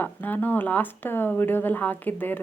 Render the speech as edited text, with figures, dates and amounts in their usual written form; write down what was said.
ನಾನು ಲಾಸ್ಟ್ ವಿಡಿಯೋದಲ್ಲಿ ಹಾಕಿದ್ದೆ.